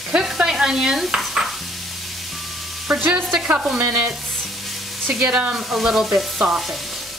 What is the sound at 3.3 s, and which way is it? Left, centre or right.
Stir, centre.